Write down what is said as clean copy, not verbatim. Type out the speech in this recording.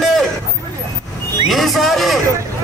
ఈసారి.